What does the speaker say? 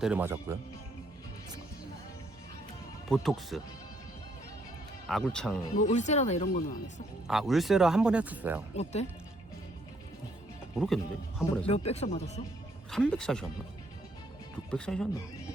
때려 맞았고요. 보톡스, 아굴창. 뭐 울세라나 이런 거는 안 했어? 아, 울세라 한 번 했었어요. 어때? 모르겠는데 한 번 해서. 몇 백샷 맞았어? 300샷이었나? 600샷이었나?